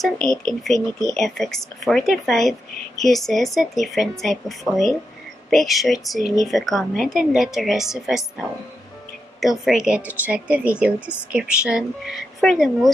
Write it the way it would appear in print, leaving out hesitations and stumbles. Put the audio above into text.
2008 Infiniti FX45 uses a different type of oil? Make sure to leave a comment and let the rest of us know. Don't forget to check the video description for the most